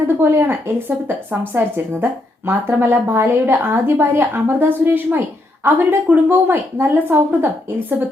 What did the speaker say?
പോലെയാണ് എലിസബത്ത് സംസാരിച്ചിരുന്നത്. മാത്രമല്ല, ബാലയുടെ ആദ്യ ഭാര്യ അമൃത സുരേഷുമായി അവരുടെ കുടുംബവുമായി നല്ല സൗഹൃദം എലിസബത്ത്.